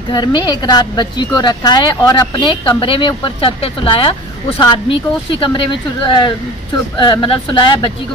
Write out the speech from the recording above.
घर में एक रात बच्ची को रखा है और अपने कमरे में ऊपर छत पे सुलाया, उस आदमी को उसी कमरे में मतलब सुलाया, बच्ची को।